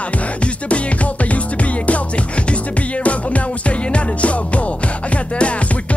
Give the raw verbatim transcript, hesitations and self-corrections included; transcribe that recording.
Used to be a cult, I used to be a Celtic. Used to be a rebel, now I'm staying out of trouble. I got that ass with.